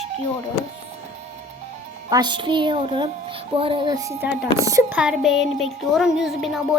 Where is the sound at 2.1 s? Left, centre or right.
Centre.